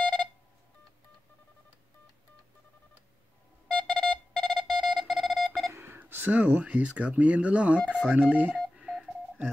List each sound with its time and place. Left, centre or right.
0.0 s telephone dialing: centre
3.6 s a sound: centre
5.7 s speech: right
8.7 s telephone dialing: centre